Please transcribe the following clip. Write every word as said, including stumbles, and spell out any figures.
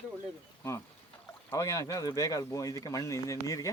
ಹಾಂ, ಅವಾಗ ಏನಾಗ್ತದೆ, ಅದು ಬೇಗ ಅದು ಭೂ- ಇದಕ್ಕೆ ಮಣ್ಣು ನೀರಿಗೆ.